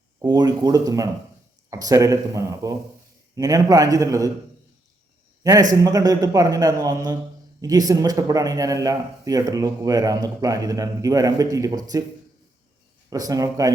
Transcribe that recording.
കോഴിക്കോട് എത്തും വേണം, അപ്സരയിലെത്തും വേണം. അപ്പോൾ ഇങ്ങനെയാണ് പ്ലാൻ ചെയ്തിട്ടുള്ളത്. ഞാൻ സിനിമ കണ്ടിട്ട് പറഞ്ഞിട്ടുണ്ടായിരുന്നു അന്ന്, എനിക്ക് ഈ സിനിമ ഇഷ്ടപ്പെടുകയാണെങ്കിൽ ഞാൻ എല്ലാ തിയേറ്ററിലും വരാമെന്നൊക്കെ പ്ലാൻ ചെയ്തിട്ടുണ്ടായിരുന്നു. എനിക്ക് വരാൻ പറ്റിയില്ല, കുറച്ച് പ്രശ്നങ്ങളും കാര്യങ്ങളും.